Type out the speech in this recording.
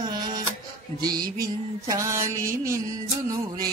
జీవించాలి నిండు నూరే.